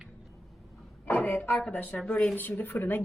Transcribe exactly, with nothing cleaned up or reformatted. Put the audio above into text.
Evet arkadaşlar, böreğimi şimdi fırına